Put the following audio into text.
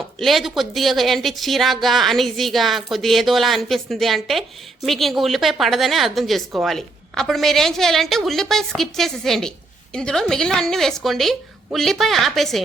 లేదు కొద్దిగా అంటే చీరాగ్గా అనీజీగా కొద్దిగా ఏదోలా అనిపిస్తుంది అంటే మీకు ఇంక ఉల్లిపాయ పడదని అర్థం చేసుకోవాలి. అప్పుడు మీరు ఏం చేయాలంటే ఉల్లిపాయ స్కిప్ చేసేసేయండి. ఇందులో మిగిలినవన్నీ వేసుకోండి, ఉల్లిపాయ ఆపేసేయండి.